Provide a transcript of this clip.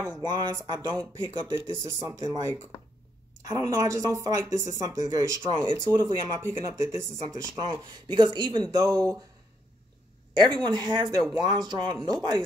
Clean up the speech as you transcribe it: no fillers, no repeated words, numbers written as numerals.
Of Wands, I don't pick up that this is something like, I don't know. I just don't feel like this is something very strong. Intuitively, I'm not picking up that this is something strong, because even though everyone has their wands drawn, nobody.